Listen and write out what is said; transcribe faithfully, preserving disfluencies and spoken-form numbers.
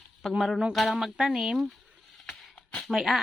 Pag marunong ka lang magtanim, may.